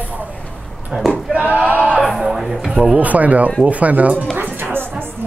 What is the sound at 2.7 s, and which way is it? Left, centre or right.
Speech, right.